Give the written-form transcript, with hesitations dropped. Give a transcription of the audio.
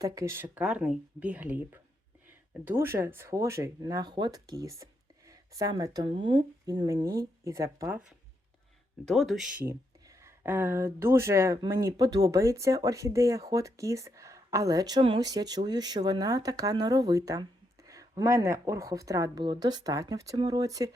Такий шикарний бігліп, дуже схожий на Hot Kiss. Саме тому він мені і запав до душі. Дуже мені подобається орхідея Hot Kiss, але чомусь я чую, що вона така норовита. В мене орховтрат було достатньо в цьому році.